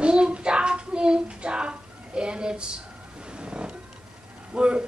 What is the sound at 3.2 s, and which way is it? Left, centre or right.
Wild animals, centre.